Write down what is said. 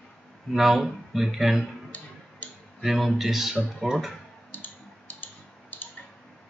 Now we can remove this support.